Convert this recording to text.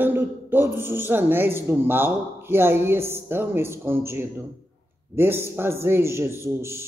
Todos os anéis do mal que aí estão escondidos. Desfazei, Jesus.